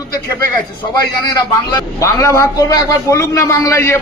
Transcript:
খেপে গেছে, সবাই জানে এরা বাংলা বাংলা ভাগ করবে। একবার বলুক না বাংলায়।